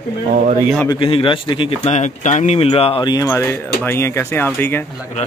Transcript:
और यहाँ पे कहीं रश देखिए कितना है, टाइम नहीं मिल रहा। और ये हमारे भाई हैं, कैसे हैं आप? ठीक हैं?